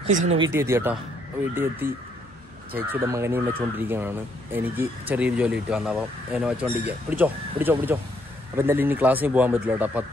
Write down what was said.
അങ്ങനെ വീട്ടിൽ എത്തി കേട്ടോ. വീട്ടിൽ എത്തി ചേച്ചിയുടെ മകനെയും വെച്ചുകൊണ്ടിരിക്കുകയാണ്. എനിക്ക് ചെറിയൊരു ജോലി കിട്ടി വന്നപ്പം എന്നെ വെച്ചോണ്ടിരിക്കുക. പിടിച്ചോ പിടിച്ചോ പിടിച്ചോ. അപ്പോൾ എന്തായാലും ഇനി ക്ലാസ്സിൽ പോകാൻ പറ്റില്ല കേട്ടോ.